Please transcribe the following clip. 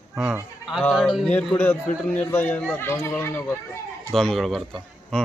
ನೀರ್ ಕುಡಿಯೋದು ಫಿಲ್ಟರ್ ನೀರ್ದಾಗ ಎಲ್ಲ ದೋಮಿಗಳನ್ನೇ ಬರ್ತವೆ. ದೋಮಿಗಳು ಬರ್ತಾವೆ.